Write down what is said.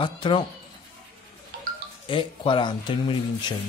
4 e 40 i numeri vincenti.